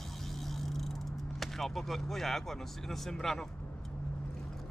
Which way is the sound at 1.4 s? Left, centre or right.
Centre.